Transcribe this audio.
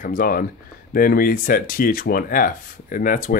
Comes on. Then we set TH1F, and that's when